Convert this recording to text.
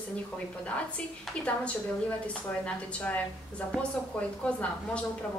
Se njihovi podaci i tamo će objavljivati svoje natječaje za posao koji, tko zna, možda upravo.